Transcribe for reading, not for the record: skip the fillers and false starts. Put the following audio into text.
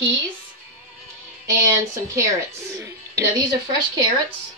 Peas and some carrots. Now these are fresh carrots.